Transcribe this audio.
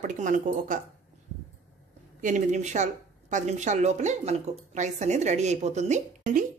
అప్పటికి మనకు ఒక 8 నిమిషాలు 10 నిమిషాల లోపలే మనకు రైస్ అనేది రెడీ అయిపోతుంది అండి.